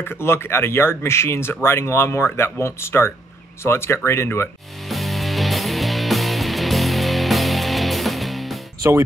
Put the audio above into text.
Look at a Yard Machines riding lawnmower that won't start. So let's get right into it. So we